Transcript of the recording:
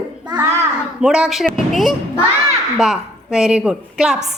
మూడో అక్షరం ఏంటి? బా. Very good, claps.